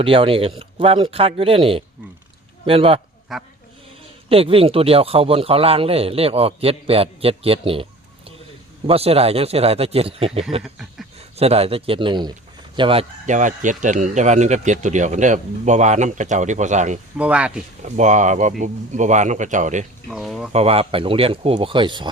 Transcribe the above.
เดียวนี่ว่ามันคักอยู่เด้นี่ แม่นบ่ ครับ เลขวิ่งตัวเดียวเข้าบนเข้าล่างเลย เลขออก78 77นี่บ่เสียดายยังเสียดายแต่7 เสียดายแต่71นี่จะว่า7จะว่า1กับ7ตัวเดียวกันเด้อบ่ว่าน้ำกระเจ้าเด้พอสร้าง บ่ว่าติ บ่ว่าน้ำกระเจ้าเด้ โอ้ เพราะว่าไปโรงเรียนครูบ่เคยสอน